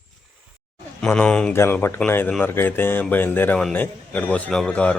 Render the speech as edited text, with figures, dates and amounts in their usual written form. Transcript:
మనం గెలలు పట్టుకుని 5:30కి అయితే బయలుదేరామండి. ఇక్కడికి వచ్చినప్పుడు కారు.